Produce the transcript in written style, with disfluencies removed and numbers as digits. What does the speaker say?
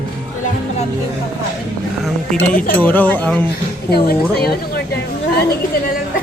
Kailangan marami kayong kakain. Ang tinay itsura, oh, ang puro. Oh. Anong order mo? Ah, sila lang.